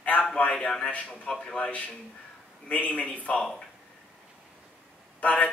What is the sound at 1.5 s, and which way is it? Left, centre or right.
A man's voice, left.